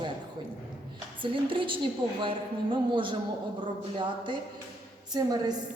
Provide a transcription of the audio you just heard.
Поверхонь. Циліндричні поверхні ми можемо обробляти цими.